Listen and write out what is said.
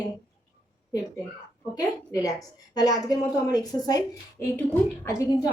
15। Okay, relax. তাহলে আজকের মতো আমার এক্সারসাইজ এইটুকুই। আজকে কিন্তু।